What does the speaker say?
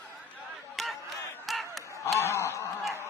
آہا۔